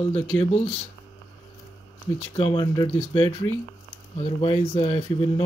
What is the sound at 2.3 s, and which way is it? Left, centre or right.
Mantra, left.